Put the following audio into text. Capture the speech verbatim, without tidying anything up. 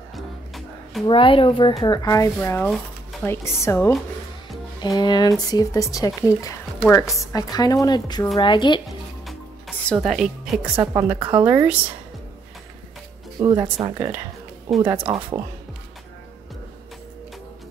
Right over her eyebrow, like so, and see if this technique works. I kind of want to drag it so that it picks up on the colors. Ooh, that's not good. Ooh, that's awful.